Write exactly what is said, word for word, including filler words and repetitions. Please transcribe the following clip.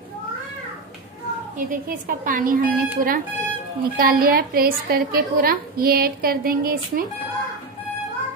ये देखिए इसका पानी हमने पूरा निकाल लिया है प्रेस करके पूरा। ये ऐड कर देंगे इसमें।